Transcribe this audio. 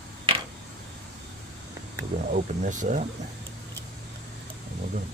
We're going to open this up and we're going to